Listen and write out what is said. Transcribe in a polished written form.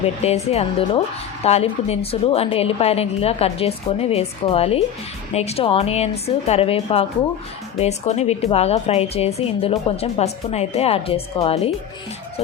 పెట్టేసి అందులో తాలింపు దినుసులు అంటే ఎల్లిపాయలు ఇలా కట్ చేసుకొని వేసుకోవాలి. నెక్స్ట్ ఆనియన్స్, కరివేపాకు వేసుకొని వీటిని బాగా ఫ్రై చేసి ఇందులో కొంచెం పసుపునైతే యాడ్ చేసుకోవాలి. సో